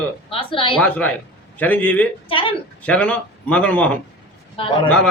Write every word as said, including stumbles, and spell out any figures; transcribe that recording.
వాసురాయ. వాసురాయలు, చిరంజీవి. చరణ్. శరణు, మదన్ మోహన్. బాల. బాల.